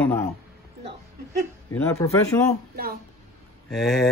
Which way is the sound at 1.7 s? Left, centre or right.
Centre.